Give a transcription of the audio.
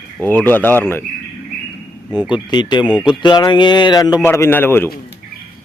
ഓടും, അതാ പറഞ്ഞത്. മൂക്കുത്തിയിട്ട് മൂക്കുത്തുകയാണെങ്കിൽ രണ്ടും പാടെ പിന്നാലെ പോരും.